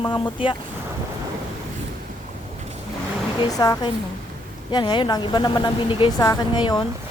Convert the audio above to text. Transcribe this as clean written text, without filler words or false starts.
Mga mutya. Bibigay sa akin. No? Yan, ngayon, ang iba naman ang binigay sa akin ngayon.